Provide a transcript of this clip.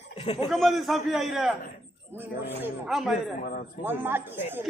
முகமது சஃபி ஐயரே. நீ முஸ்லீம். ஆமா ஐயரே. உம்மா கிறிஸ்டின்.